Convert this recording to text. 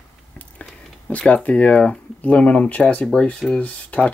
It's got the aluminum chassis braces,